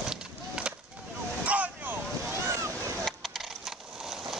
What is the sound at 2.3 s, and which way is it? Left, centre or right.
Waves, right.